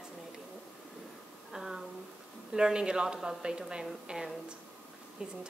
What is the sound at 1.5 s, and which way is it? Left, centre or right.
A woman's voice, centre.